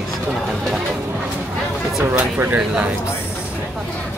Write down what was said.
Kunakan pala ko. It's a run for their lives.